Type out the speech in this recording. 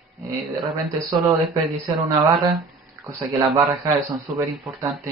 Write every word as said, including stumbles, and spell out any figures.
Eh, de repente solo desperdiciar una barra, cosa que las barras jade son súper importantes.